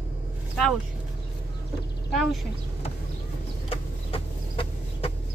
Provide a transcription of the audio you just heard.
გაუშვი. გაუშვი.